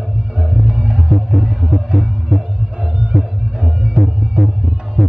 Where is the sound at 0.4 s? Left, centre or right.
Centre.